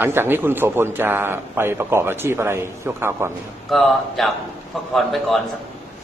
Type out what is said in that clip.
หลังจากนี้คุณโสพลจะไปประกอบอาชีพอะไรชั่วคราวก่อนไหมครับ ก็จะพักผ่อนไปก่อนสัก